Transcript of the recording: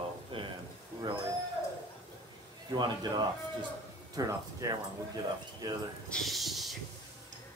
And really, if you want to get off, just turn off the camera and we'll get off together.